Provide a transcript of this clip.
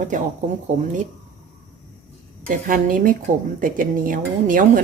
จะออกขมๆนิด แต่พันธุ์นี้ไม่ขมแต่จะเหนียวเหนียวเหมือน